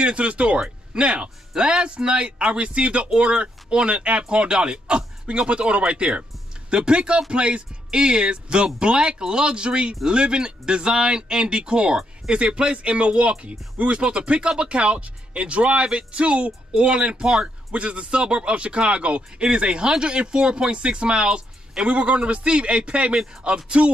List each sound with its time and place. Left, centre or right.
0.0 s speech: right